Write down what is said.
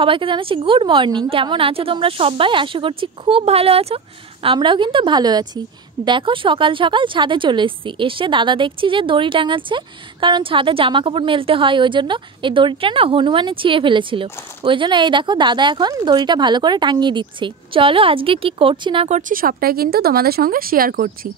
সবাইকে জানাচ্ছি good morning. কেমন আছো তোমরা সবাই? আশা করছি খুব ভালো আছো। আমরাও কিন্তু ভালো আছি। দেখো সকাল সকাল ছাদে চলে এসেছি। এসে দাদা দেখছি যে দড়ি টাঙাচ্ছে, কারণ ছাদে জামা কাপড় মেলতে হয়, ওই জন্য এই দড়িটা না হনুমানে ছিঁড়ে ফেলেছিল, ওই জন্য এই দেখো দাদা এখন দড়িটা ভালো করে টাঙিয়ে দিচ্ছে। চলো আজকে কি করছি না করছি সবটাই কিন্তু তোমাদের সঙ্গে শেয়ার করছি।